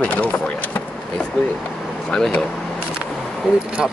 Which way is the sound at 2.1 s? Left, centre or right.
Centre.